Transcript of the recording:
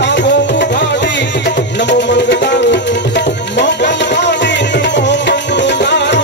નમો મંગલારું મોગલવાડી, નમો મંગલારું.